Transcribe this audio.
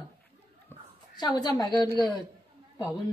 下回再买个那个保温。